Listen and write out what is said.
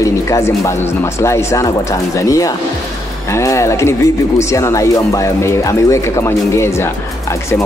Ni kazi ambazo zina maslahi sana kwa Tanzania. Lakini vipi kuhusiana na hiyo ambayo ameiweka kama nyongeza akisema?